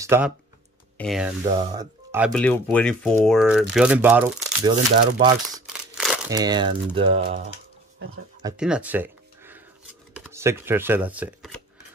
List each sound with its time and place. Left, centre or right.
0.0 s speech: centre
1.4 s speech: centre
4.6 s speech: centre
5.7 s crumpling: centre
7.0 s speech: centre
8.4 s a sound: centre
10.1 s speech: centre